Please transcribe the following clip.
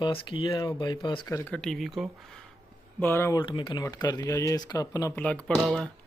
पास किया है और बाईपास करके टीवी को 12 वोल्ट में कन्वर्ट कर दिया। ये इसका अपना प्लग पड़ा हुआ है।